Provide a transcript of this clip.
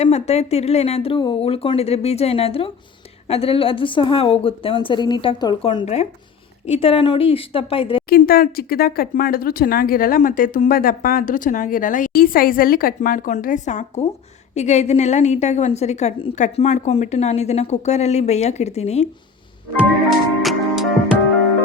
ಮತ್ತು ತಿರುಳು ಏನಾದರೂ ಉಳ್ಕೊಂಡಿದ್ರೆ, ಬೀಜ ಏನಾದರೂ ಅದರಲ್ಲೂ ಅದು ಸಹ ಹೋಗುತ್ತೆ ಒಂದ್ಸರಿ ನೀಟಾಗಿ ತೊಳ್ಕೊಂಡ್ರೆ. ಈ ಥರ ನೋಡಿ, ಇಷ್ಟು ದಪ್ಪ ಇದ್ದರೆ, ಕ್ಕಿಂತ ಚಿಕ್ಕದಾಗಿ ಕಟ್ ಮಾಡಿದ್ರು ಚೆನ್ನಾಗಿರಲ್ಲ ಮತ್ತು ತುಂಬ ದಪ್ಪ ಆದರೂ ಚೆನ್ನಾಗಿರಲ್ಲ. ಈ ಸೈಜಲ್ಲಿ ಕಟ್ ಮಾಡಿಕೊಂಡ್ರೆ ಸಾಕು. ಈಗ ಇದನ್ನೆಲ್ಲ ನೀಟಾಗಿ ಒಂದ್ಸರಿ ಕಟ್ ಮಾಡ್ಕೊಂಬಿಟ್ಟು ನಾನು ಇದನ್ನು ಕುಕ್ಕರಲ್ಲಿ ಬೇಯೋಕೆ ಇಡ್ತೀನಿ.